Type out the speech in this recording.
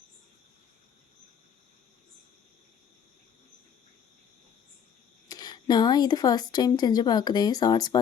நான் இது first time செஞ்சு பார்க்குதேன். ஷார்ட்ஸ்.